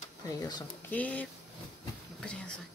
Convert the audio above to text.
Preso aqui, preso aqui.